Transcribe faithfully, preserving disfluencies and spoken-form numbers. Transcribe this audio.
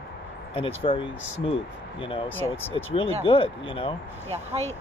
And it's very smooth, you know. So Yeah. it's it's really Yeah. good, you know. Yeah, high.